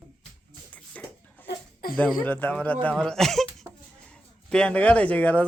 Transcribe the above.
दमर दमर दमर. Pant घालायची गरज.